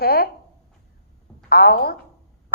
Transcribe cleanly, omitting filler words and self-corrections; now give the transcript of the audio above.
아웃.